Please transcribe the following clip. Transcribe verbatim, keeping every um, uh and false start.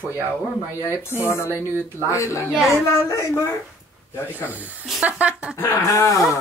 Voor jou hoor, maar jij hebt gewoon alleen nu het laag in je Ja. Alleen maar. Ja, ik kan het niet.